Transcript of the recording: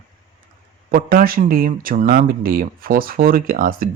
പൊട്ടാഷിൻ്റെയും ചുണ്ണാമ്പിൻ്റെയും phosphoric acid.